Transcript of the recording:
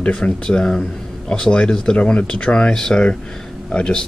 Different oscillators that I wanted to try, so I just